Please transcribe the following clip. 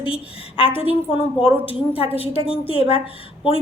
যদি এতদিন কোনো বড় ডিম থাকে সেটা কিন্তু এবার।